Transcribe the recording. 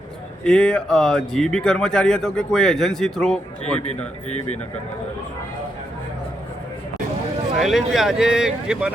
એ GEB કર્મચારી હતો કે કોઈ એજન્સી થ્રુ? જીઈબીના કર્મચારી છે. શૈલેષભાઈ, આજે જે બનાવ